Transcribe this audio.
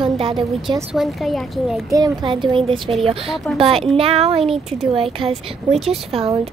Dada, we just went kayaking. I didn't plan doing this video, but now I need to do it because we just found